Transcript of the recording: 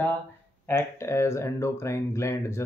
Act as endocrine gland.